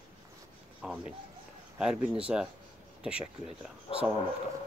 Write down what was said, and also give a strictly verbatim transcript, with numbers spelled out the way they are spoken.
Amin. Hər birinizə təşəkkür edirəm. Salamat qalın.